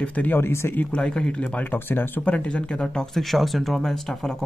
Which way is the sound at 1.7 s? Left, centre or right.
Left.